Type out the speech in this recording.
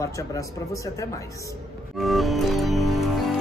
Forte abraço para você, até mais.